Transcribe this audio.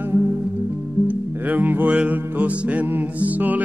Envueltos en soledad.